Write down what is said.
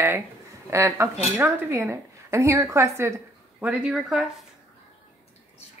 And okay, you don't have to be in it. And he requested, what did you request?